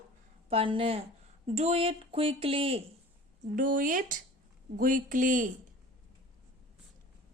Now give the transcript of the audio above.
பண்ணு. Do it quickly. Do it quickly.